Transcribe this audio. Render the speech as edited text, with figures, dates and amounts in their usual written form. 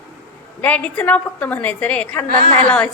डॅडीचं नाव फक्त म्हणायचं रे, खानदान नाही लावायचं.